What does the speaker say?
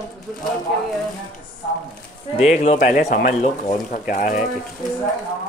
देख लो पहले, समझ लो कौन सा क्या है।